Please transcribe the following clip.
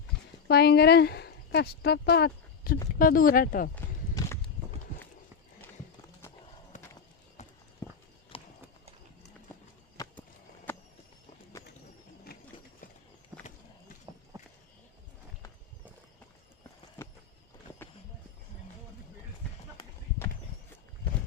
ഭയങ്കര കഷ്ടപ്പെട്ടിട്ടുള്ള ദൂരാട്ടോ.